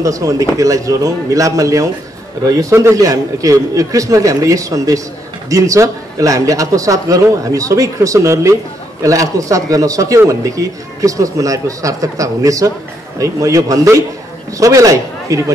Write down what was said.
छौँ भनेदेखि त्यसलाई जोडौँ, मिलापमा ल्याउँ र यो सन्देशले यो क्रिसमसले हामीले यस सन्देश दिन्छ। यसलाई हामीले आत्मसात गरौँ। हामी सबै क्रिस्चियनहरूले यसलाई आत्मसात गर्न सक्यौँ भनेदेखि क्रिसमस मनाएको सार्थकता हुनेछ है। म यो भन्दै सबैलाई फेरि पनि।